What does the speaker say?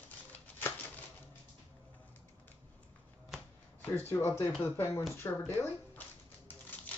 Series 2 update for the Penguins, Trevor Daley.